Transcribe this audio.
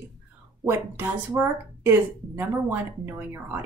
What does work is, number one, knowing your audience.